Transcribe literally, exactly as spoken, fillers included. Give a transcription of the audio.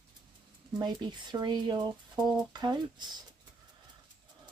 Maybe three or four coats.